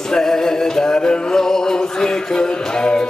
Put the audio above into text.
Said that a rose he could.